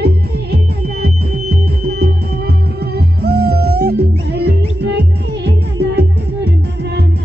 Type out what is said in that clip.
(no speech)